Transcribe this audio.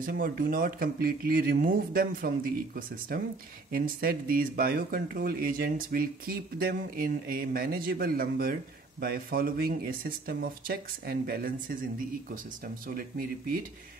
Or do not completely remove them from the ecosystem. Instead, these biocontrol agents will keep them in a manageable number by following a system of checks and balances in the ecosystem. So let me repeat.